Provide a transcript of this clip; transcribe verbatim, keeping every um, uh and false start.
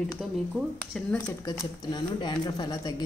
వీటితో మీకు చిన్న చిట్కా చెప్తున్నాను, డాండ్రఫ్ ఎలా తగ్గి.